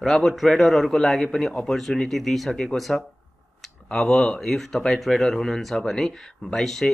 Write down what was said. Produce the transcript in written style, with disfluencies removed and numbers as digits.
र अब ट्रेडरहरूको लागि पनि अपर्च्युनिटी दिइसकेको छ। अब इफ तपाईँ ट्रेडर हुनुहुन्छ भने 2200।